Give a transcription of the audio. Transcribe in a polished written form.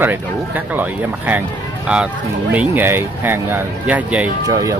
Là đầy đủ các loại mặt hàng mỹ nghệ, hàng da giày rồi.